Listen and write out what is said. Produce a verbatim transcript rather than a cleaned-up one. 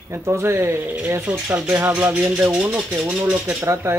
Entonces eso tal vez habla bien de uno, que uno lo que trata